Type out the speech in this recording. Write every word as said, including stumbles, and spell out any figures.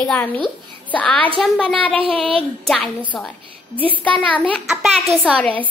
Origami. तो आज हम बना रहे हैं एक डायनासोर जिसका नाम है अपेटोसॉरस।